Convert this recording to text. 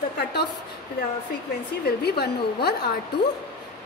The cutoff frequency will be 1 over R2.